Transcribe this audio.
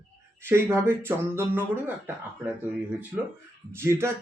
সেইভাবে চন্দননগরেও একটা আখড়া তৈরি হয়েছিল, যেটা